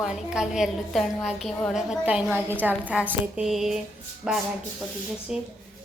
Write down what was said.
અને કાલ વહેલું 3 વાગે વળે, 3 વાગે ચાલુ થશે, તે 12 વાગે પતી જશે.